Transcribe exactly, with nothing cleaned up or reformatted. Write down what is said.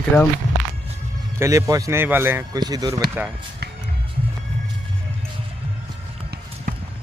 विक्रम। चलिए पहुंचने ही वाले हैं, कुछ ही दूर बचा है।